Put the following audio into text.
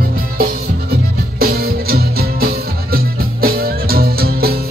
(no speech)